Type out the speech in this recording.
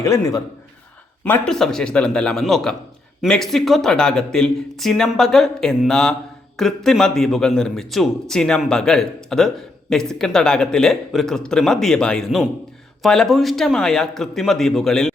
എന്നിവർ. മറ്റു സവിശേഷതകൾ എന്തെല്ലാമെന്ന് നോക്കാം. മെക്സിക്കോ തടാകത്തിൽ ചിനമ്പകൾ എന്ന കൃത്രിമ ദ്വീപുകൾ നിർമ്മിച്ചു. ചിനമ്പകൾ അത് മെക്സിക്കൻ തടാകത്തിലെ ഒരു കൃത്രിമ ദ്വീപായിരുന്നു. ഫലഭൂയിഷ്ഠമായ കൃത്രിമ ദ്വീപുകളിൽ